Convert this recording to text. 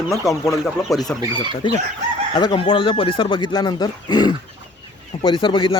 पूर्ण कंपाऊंडचा आपला परिसर बघू शकता. ठीक आहे. आता कंपाऊंडचा परिसर बघितल्यानंतर.